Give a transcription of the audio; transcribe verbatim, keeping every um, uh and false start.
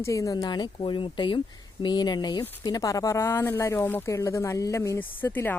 ചെയ്യുന്ന ഒന്നാണ് കോഴിമുട്ടയും മീനെണ്ണയും. പിന്നെ പറപറാന്നുള്ള രോമൊക്കെ ഉള്ളത് നല്ല മിനുസത്തിലാവും.